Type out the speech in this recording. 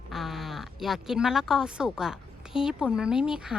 อยากกินมะละกอสุกอะที่ญี่ปุ่นมันไม่มีขาย